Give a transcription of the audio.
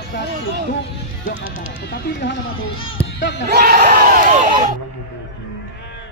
Untuk Jokantara, tetapi Yohana Matu.